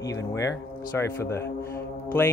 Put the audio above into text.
Evenware. Sorry for the plane.